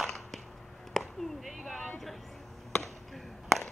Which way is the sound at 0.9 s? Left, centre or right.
Centre.